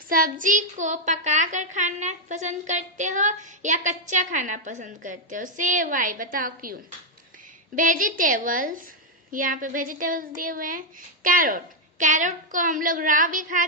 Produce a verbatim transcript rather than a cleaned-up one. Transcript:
सब्जी को पका कर खाना पसंद करते हो या कच्चा खाना पसंद करते हो? से वाई, बताओ क्यों। वेजिटेबल्स, यहाँ पे वेजिटेबल्स दिए हुए हैं। कैरेट, कैरेट को हम लोग रॉ भी खा।